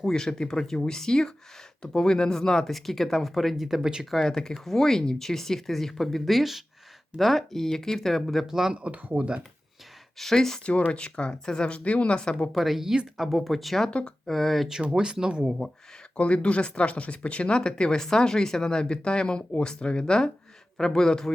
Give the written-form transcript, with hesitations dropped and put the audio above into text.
Іти проти усіх, то повинен знати, скільки там впереді тебе чекає таких воїнів, чи всіх ти з їх побідиш, да, і який в тебе буде план відходу. Шестерочка — це завжди у нас або переїзд, або початок чогось нового. Коли дуже страшно щось починати, ти висаджуєшся на необитаемом острові, да? Пробила твою.